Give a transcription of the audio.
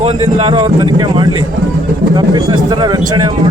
ಒಂದಿಂದಲಾರು ಅವ್ರು ತನಿಖೆ ಮಾಡಲಿ, ತಪ್ಪಿತಸ್ಥರ ರಕ್ಷಣೆ.